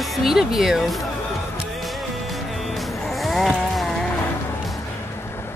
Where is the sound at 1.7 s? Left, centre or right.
Centre.